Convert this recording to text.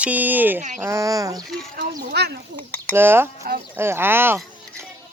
ชี เอาหมู่บ้านนะ เหรอ เอออ้าว